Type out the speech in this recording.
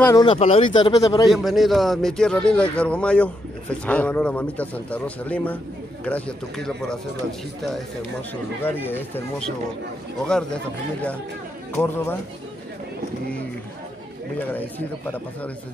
Hermano, una palabrita de repente por ahí. Bienvenido a mi tierra linda de Carhuamayo, el Festival de Manora Mamita Santa Rosa Lima. Gracias, Tuquila, por hacer la visita a este hermoso lugar y a este hermoso hogar de esta familia Córdoba. Y muy agradecido para pasar este